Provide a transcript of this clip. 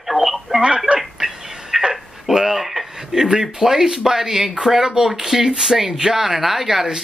Well, replaced by the incredible Keith St. John, and I gotta